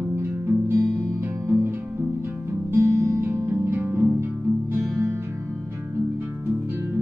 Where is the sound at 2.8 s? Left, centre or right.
Right.